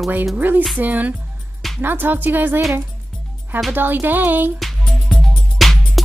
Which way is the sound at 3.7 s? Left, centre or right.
Right.